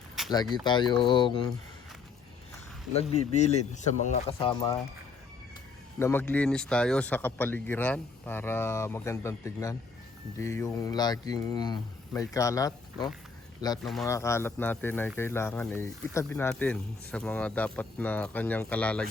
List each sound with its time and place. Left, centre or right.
0.2 s a sound: centre
0.6 s speech: centre
2.9 s speech: left
6.0 s speech: centre